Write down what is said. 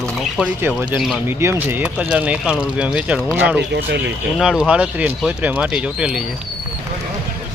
મગફળી છે, વજનમાં મીડિયમ છે, 1091 રૂપિયા વેચાણ. ઉનાળુ ચોટેલી છે. ઉનાળુ 37 અને ફોતરે માટી ચોટેલી છે.